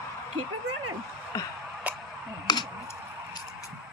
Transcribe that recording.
Keep it running.